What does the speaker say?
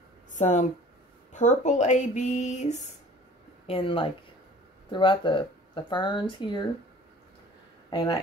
Some purple ABs in like throughout the ferns here. And I